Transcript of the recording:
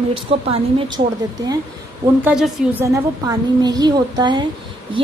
को पानी में छोड़ देते हैं, उनका जो फ्यूजन है वो पानी में ही होता है। ये।